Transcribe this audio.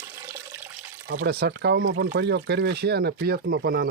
આપણે છંટકાવમાં પણ પ્રયોગ કરીએ છીએ અને પિયતમાં પણ આનો.